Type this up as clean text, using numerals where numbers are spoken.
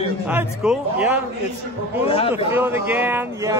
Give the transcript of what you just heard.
It's cool, yeah, it's cool to feel it again, yeah.